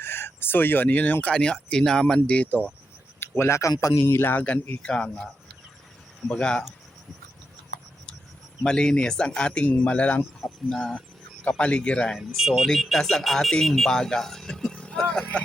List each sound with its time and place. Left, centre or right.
0.0 s speech: left
1.3 s speech: centre
3.2 s speech: left
4.0 s a man's voice: left
4.4 s speech: left
8.6 s speech: centre
11.4 s speech: left
12.1 s speech: centre; by 15.4 s left